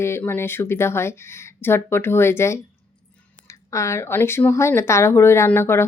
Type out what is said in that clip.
মানে সুবিধা হয়, ঝটপট হয়ে যায়। আর অনেক সময় হয় না তাড়াহুড়োয় রান্না করা।